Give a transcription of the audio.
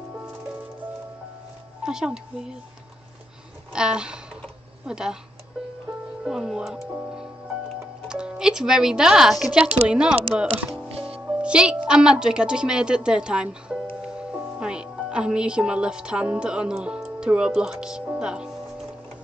That sounds weird. What that? One more. It's very dark. It's actually not, but... See, I'm magic. I just made it daytime. Right, I'm using my left hand on to Roblox there.